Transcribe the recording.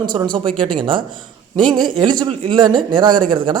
இன்சூரன்ஸோ போய் கேட்டிங்கன்னா நீங்கள் எலிஜிபிள் இல்லைன்னு நிராகரிக்கிறதுக்கான.